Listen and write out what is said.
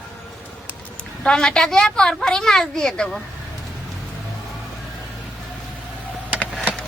Tomato দিয়ে পরপরই মাছ দিয়ে দেবো।